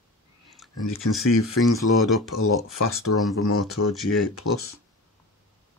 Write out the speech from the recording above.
And you can see things load up a lot faster on the Moto G8 Plus.